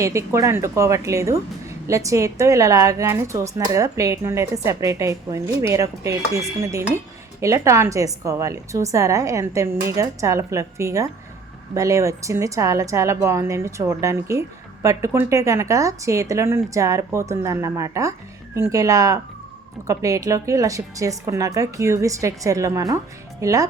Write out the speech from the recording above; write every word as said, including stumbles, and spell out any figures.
చేతికి కూడా అంటుకోవట్లేదు. ఇలా చేతితో ఇలా లాగానే చూస్తున్నారు కదా, ప్లేట్ నుండి అయితే సెపరేట్ అయిపోయింది. వేరొక ప్లేట్ తీసుకుని దీన్ని ఇలా టాన్ చేసుకోవాలి. చూసారా ఎంత ఎమ్మీగా చాలా ఫ్లఫీగా భలే వచ్చింది. చాలా చాలా బాగుందండి చూడడానికి. పట్టుకుంటే కనుక చేతిలో నుండి జారిపోతుంది అన్నమాట. ఇంక ఇలా ఒక ప్లేట్లోకి ఇలా షిఫ్ట్ చేసుకున్నాక క్యూబీ స్ట్రక్చర్లో మనం ఇలా.